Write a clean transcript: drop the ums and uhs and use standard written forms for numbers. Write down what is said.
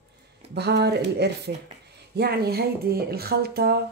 بهار القرفة. يعني هيدي الخلطة.